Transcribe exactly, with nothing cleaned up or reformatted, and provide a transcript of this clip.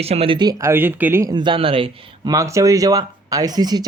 देशामध्ये ती आयोजित केली जाणार आहे. मागच्या वेळी जेव्हा I C C.